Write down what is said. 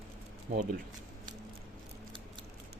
Модуль.